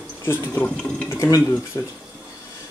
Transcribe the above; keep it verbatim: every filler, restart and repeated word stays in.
Чистки труб. Рекомендую, кстати.